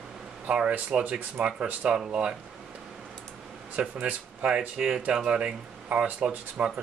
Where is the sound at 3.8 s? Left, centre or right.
Centre.